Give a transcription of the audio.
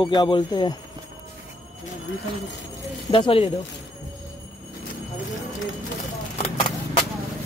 क्या बोलते हैं, 10 वाली दे दो।